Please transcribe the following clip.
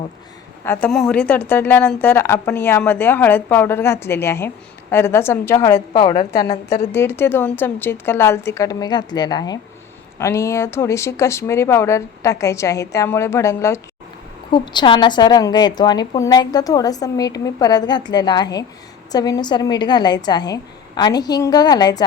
आता मोहरी तडतडल्यानंतर आपण यामध्ये हळद पावडर घातलेली आहे, अर्धा चमचा हळद पावडर. त्यानंतर 1.5 ते 2 चमचे इतका लाल तिखट मी घातलेला आहे आणि थोडीशी काश्मीरी पावडर टाकायची आहे, त्यामुळे भडंगला खूप छान असा रंग येतो. आणि पुन्हा एकदा थोडंसं मीठ मी परत घातलेलं आहे, चवीनुसार मीठ घालायचं आहे आणि हिंग घालायचं.